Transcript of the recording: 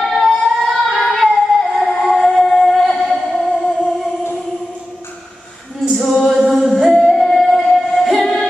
Toward the